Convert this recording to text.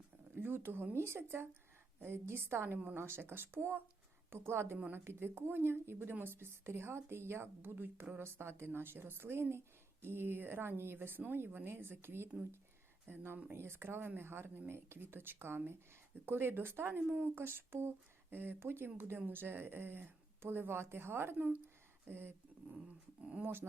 Лютого місяця дістанемо наше кашпо, покладемо на підвіконня і будемо спостерігати, як будуть проростати наші рослини. І ранньою весною вони заквітнуть нам яскравими гарними квіточками. Коли достанемо кашпо, потім будемо вже поливати гарно. Можна.